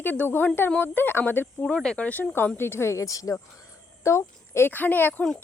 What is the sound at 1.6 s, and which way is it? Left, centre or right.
Speech, centre.